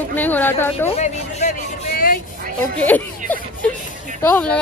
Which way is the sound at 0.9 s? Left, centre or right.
Left.